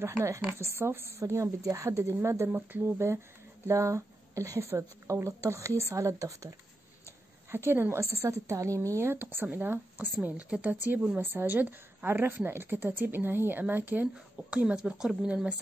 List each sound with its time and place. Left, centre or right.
0.0 s speech: right
7.5 s a woman's voice: right; by 15.5 s centre